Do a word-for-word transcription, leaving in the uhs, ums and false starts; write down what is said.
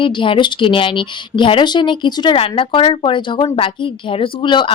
ঢ্যাঁড়স কিনে আনি। ঢ্যাঁড়স এনে কিছুটা রান্না করার পরে যখন বাকি ঢ্যাঁড়সগুলো।